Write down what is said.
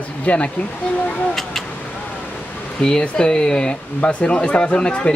Janaki. Y esta va a ser una experiencia.